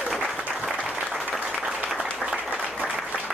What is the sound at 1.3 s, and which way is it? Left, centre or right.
Applause, centre.